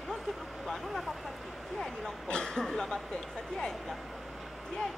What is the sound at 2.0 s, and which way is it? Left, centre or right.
Cough, centre.